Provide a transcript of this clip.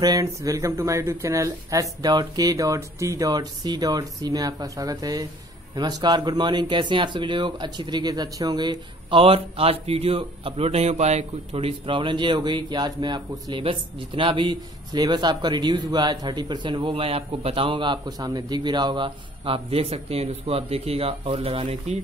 Friends, welcome to my YouTube channel S.K.T.C.C में आपका स्वागत है। नमस्कार, गुड मॉर्निंग। कैसे हैं आप सभी लोग? अच्छी तरीके से अच्छे होंगे। और आज वीडियो अपलोड नहीं हो पाए, कुछ थोड़ी सी प्रॉब्लम ये हो गई कि आज मैं आपको सिलेबस, जितना भी सिलेबस आपका रिड्यूस हुआ है 30%, वो मैं आपको बताऊंगा। आपको सामने दिख भी रहा होगा, आप देख सकते हैं, उसको आप देखिएगा और लगाने की।